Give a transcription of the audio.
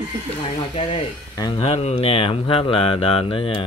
Ngoài ngồi chơi đi. Ăn hết nha, không hết là đền đó nha.